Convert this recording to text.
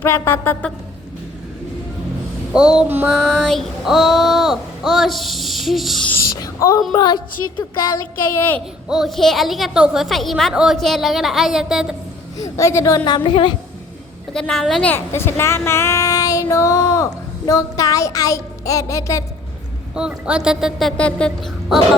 ปะตะตะตะ โอ้ my โอ้ โอ้ชิโอ้ my ชิตุกาลิเกโอเคอาริกาโตโคไซอิมัสโอเคแล้วก็นะไอ้จะ เอ้ยจะโดนนำใช่ไหม มันจะนำแล้วเนี่ย จะชนะไหม no no กายไอเอ็ดเอ็ดเอ็ด โอ้โอ้ตะตะตะตะตะโอ้